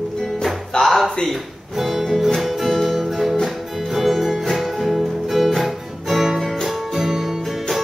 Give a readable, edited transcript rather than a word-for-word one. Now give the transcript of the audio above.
3 4